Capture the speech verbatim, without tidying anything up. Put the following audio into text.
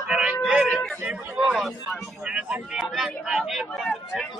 And I did it, came across, and as I came back, my hand put the tip.